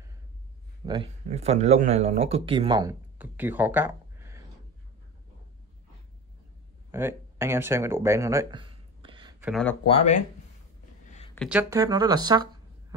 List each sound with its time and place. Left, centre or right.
0.8 s speech: centre
6.9 s a sound: centre
9.5 s speech: centre
9.8 s speech: centre
11.1 s a sound: centre
11.3 s speech: centre